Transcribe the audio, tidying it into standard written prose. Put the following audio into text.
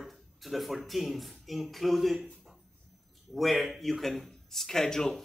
To the 14th included, where you can schedule.